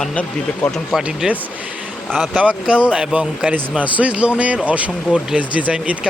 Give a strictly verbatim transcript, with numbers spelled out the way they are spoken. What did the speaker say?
মান্নাত, বিবেক cotton party dress, তাওয়াক্কাল এবং charisma সুইজ লোনের অসংখ্য ড্রেস ডিজাইন ঈদ।